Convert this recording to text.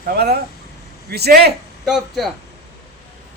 थांबा थांबा. विषय टॉपच्या.